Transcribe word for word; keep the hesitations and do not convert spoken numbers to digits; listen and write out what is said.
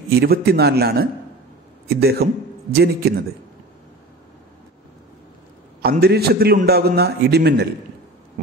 ഇരുപത്തിനാലിലാണ് ഇദ്ദേഹം ജനിക്കുന്നത്. അന്തരീക്ഷത്തിൽ ഉണ്ടാകുന്ന ഇടിമിന്നൽ.